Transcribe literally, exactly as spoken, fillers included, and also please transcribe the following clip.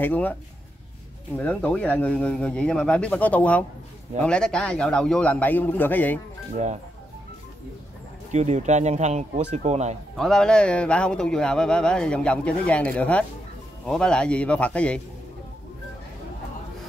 Thiệt luôn á. Người lớn tuổi với lại người người người gì mà bà biết bà có tu không? Dạ. Không lẽ tất cả ai gạo đầu vô làm bậy cũng được cái gì? Dạ. Chưa điều tra nhân thân của sư cô này. Hỏi bà nói bà không có tu chùa nào, bà, bà, bà vòng vòng trên thế gian này được hết. Ủa bà là gì, bà Phật cái gì?